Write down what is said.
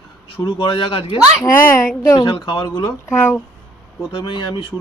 শুরু করা যাক আজকে। হ্যাঁ, একদম। স্পেশাল খাবারগুলো। খাও। প্রথমেই আমি শুরু।